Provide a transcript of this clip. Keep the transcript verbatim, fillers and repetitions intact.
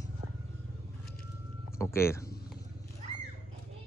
Ok.